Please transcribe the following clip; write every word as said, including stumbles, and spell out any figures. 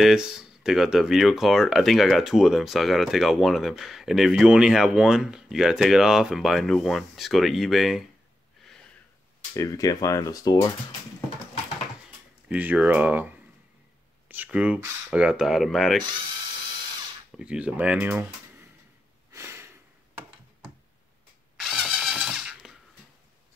This, take out the video card. I think I got two of them, so I gotta take out one of them. And if you only have one, you gotta take it off and buy a new one. Just go to eBay if you can't find it in the store. Use your uh, screw. I got the automatic. You can use a manual.